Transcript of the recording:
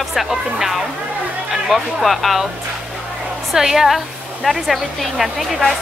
Shops are open now and more people are out. So yeah, that is everything, and thank you guys.